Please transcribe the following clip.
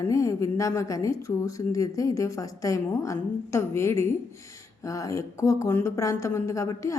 విన్నాము కానీ చూసింది అయితే ఇదే ఫస్ట్ టైము. అంత వేడి, ఎక్కువ కొండ ప్రాంతం ఉంది కాబట్టి.